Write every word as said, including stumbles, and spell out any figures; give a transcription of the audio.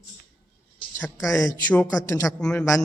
작가의 주옥 같은 작품을 만.